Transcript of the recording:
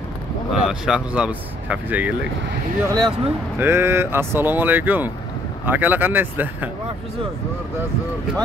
Shahrisabz kafesiga keldik. Video qilyapsizmi? Assalomu alaykum. Akalar, qandaysizlar? Вообще zo'r. Zo'rda, zo'rda.